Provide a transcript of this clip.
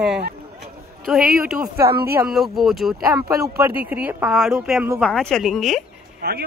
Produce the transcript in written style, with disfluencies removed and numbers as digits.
तो हे YouTube family, हम लोग वो जो टेम्पल ऊपर दिख रही है पहाड़ों पे, हम लोग वहाँ चलेंगे।